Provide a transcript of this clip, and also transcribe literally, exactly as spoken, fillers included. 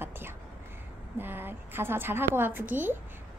같아요. 나 가서 잘하고 와, 부기.